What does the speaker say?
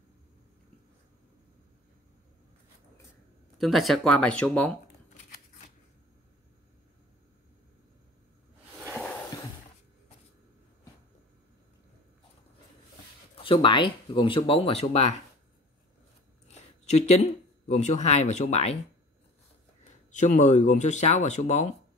Chúng ta sẽ qua bài số 4. Số 7 gồm số 4 và số 3. Số 9 gồm số 2 và số 7. Số 10 gồm số 6 và số 4.